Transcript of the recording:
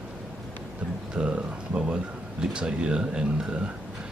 The lower lips are here, and